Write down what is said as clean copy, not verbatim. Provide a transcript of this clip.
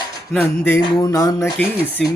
నందేమో నాన్నకి.